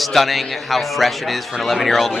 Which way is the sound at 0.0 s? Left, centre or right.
Centre.